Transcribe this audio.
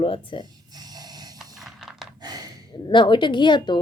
আছে। না, ওইটা ঘিয়া তো।